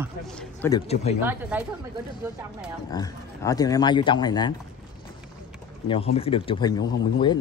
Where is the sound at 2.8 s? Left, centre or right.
Centre.